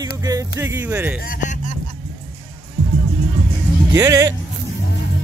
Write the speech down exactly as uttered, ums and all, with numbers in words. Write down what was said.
Eagle getting jiggy with it. Get it.